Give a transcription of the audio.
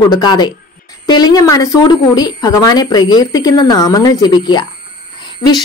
കൊടുക്കാതെ തെളിഞ്ഞ മനസ്സോടുകൂടി ഭഗവാനെ പ്രകീർത്തിക്കുന്ന നാമങ്ങൾ ജപിക്കുക.